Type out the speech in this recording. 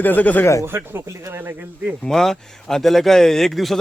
त्याचं कसं काय? वाट मोकली करायला गेली ती. मग आणि त्याला काय एक दिवसाचा.